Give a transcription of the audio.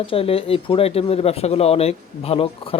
চাইলে এই ফুড আইটেমের ব্যবসাগুলো অনেক ভালো।